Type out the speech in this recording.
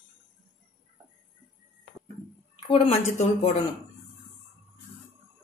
கூட மஞ்சத்தூள் போடணும்.